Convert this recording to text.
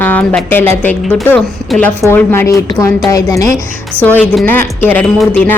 ಬಟ್ಟೆ ಎಲ್ಲ ತೆಗೆದ್ಬಿಟ್ಟು ಎಲ್ಲ ಫೋಲ್ಡ್ ಮಾಡಿ ಇಟ್ಕೊತಾ ಇದ್ದಾನೆ. ಸೊ ಇದನ್ನು 2-3 ದಿನ.